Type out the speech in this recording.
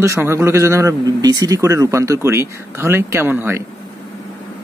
সংখ্যাগুলোকে যদি আমরা বিসিডি করে রূপান্তর করি তাহলে কেমন হয়?